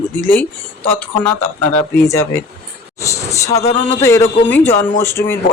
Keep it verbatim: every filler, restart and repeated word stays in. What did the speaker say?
দিলেই তৎক্ষণাৎ আপনারা পেয়ে যাবেন। সাধারণত এরকমই জন্মাষ্টমীর।